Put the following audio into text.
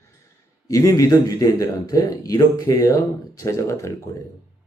이미 믿은 유대인들한테 이렇게 해야 제자가 될 거래요.